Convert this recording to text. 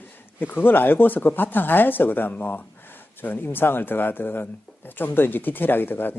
그걸 알고서 그 바탕 하에서 그다음 뭐 저런 임상을 들어가든 좀 더 이제 디테일하게 들어가든.